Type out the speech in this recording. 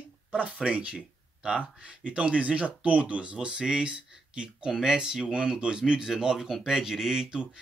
para frente, tá? Então desejo a todos vocês que comece o ano 2019 com o pé direito.